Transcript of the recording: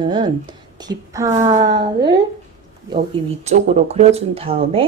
뒷판을 여기 위쪽으로 그려준 다음에.